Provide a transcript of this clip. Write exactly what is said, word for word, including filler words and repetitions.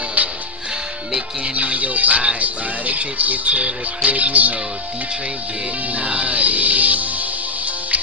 Licking on your body, body. Take it to the crib, you know, D-Train get naughty.